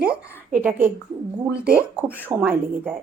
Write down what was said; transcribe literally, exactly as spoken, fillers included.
এটাকে গুলতে খুব সময় লেগে যায়।